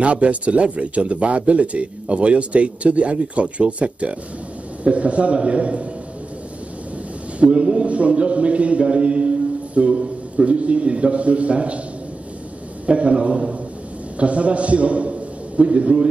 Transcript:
How best to leverage on the viability of Oyo State to the agricultural sector. There's cassava here. We'll move from just making gari to producing industrial starch, ethanol, cassava syrup, which the brewery.